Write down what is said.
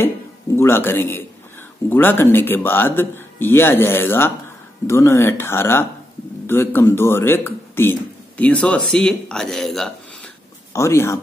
गुणा करेंगे। गुणा करने के बाद ये आ जाएगा 2 9 18, 2 1 2 और 1 3, 380 ये आ जाएगा। और यहाँ।